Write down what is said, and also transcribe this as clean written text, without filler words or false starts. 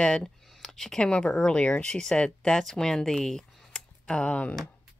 She came over earlier and she said that's when the